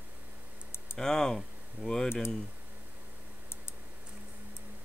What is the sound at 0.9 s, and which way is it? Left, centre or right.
Speech, centre.